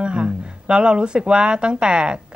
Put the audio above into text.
ค่ะแล้วเรารู้สึกว่าตั้งแต่